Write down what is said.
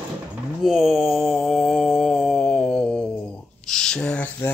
Whoa! Check that.